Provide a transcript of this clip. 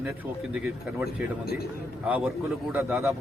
NHO కిందకి convert చేయడం ఉంది. ఆ వర్కులు కూడా దాదాపు.